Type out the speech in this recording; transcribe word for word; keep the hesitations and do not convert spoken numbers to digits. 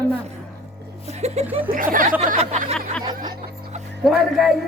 पोरगा.